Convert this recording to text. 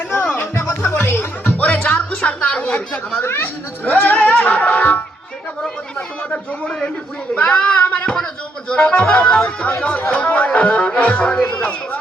একটা কথা বলি, ওরে যার কুসার তার গুড়। আমাদের কিছু সেটা বড় কথা না, তোমাদের যৌবনের এমনি ফুরিয়ে গেছে। বা আমার এখনো যৌবন জোর আছে। যাও, যাও, যৌবনের।